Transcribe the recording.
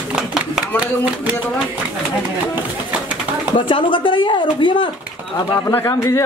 बस चालू करते रहिए, रुकिए मत। आप अपना काम कीजिए।